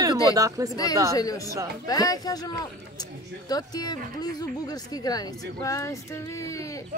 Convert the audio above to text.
Odakle smo, gde je Željoš? Da. Pa ja kažemo, to ti je blizu bugarske granice. Pa jeste vi.